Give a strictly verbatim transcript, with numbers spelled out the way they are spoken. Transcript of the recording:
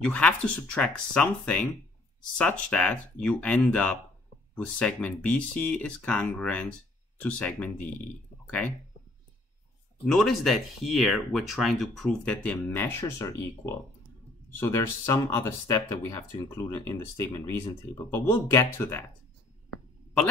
You have to subtract something such that you end up with segment B C is congruent to segment D E, okay? Notice that here we're trying to prove that their measures are equal. So there's some other step that we have to include in the statement reason table, but we'll get to that. But